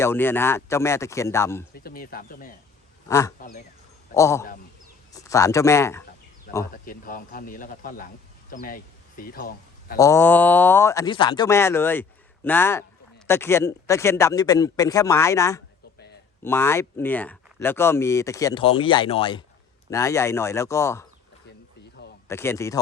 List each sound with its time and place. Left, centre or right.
0.0 s speech: centre
1.7 s speech: left
3.1 s speech: centre
6.5 s a man's voice: left
10.0 s speech: centre
22.3 s speech: centre